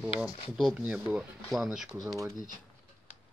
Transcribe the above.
Вам удобнее было планочку заводить.